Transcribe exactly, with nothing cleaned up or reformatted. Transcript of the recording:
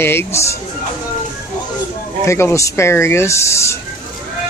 Eggs, pickled asparagus.